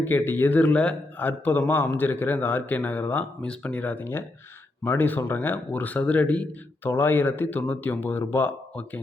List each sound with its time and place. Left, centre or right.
0.0 s a man's voice: left
6.9 s a man's voice: left